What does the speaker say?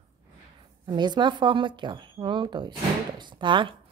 Da mesma forma aqui, ó. 1, 2, 1, 2, tá?